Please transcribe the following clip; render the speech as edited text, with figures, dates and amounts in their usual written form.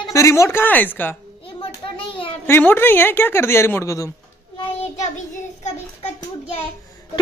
तो रिमोट कहाँ है इसका? रिमोट तो नहीं है। रिमोट नहीं है, क्या कर दिया रिमोट को तुम? नहीं, अभी इसका टूट गया है।